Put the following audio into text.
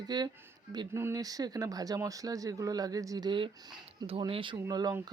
থেকে বিট নুন নিয়ে এসছে। এখানে ভাজা মশলা যেগুলো লাগে, জিরে, ধনে, শুকনো লঙ্কা।